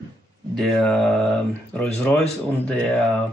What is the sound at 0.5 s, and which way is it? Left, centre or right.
Speech, centre.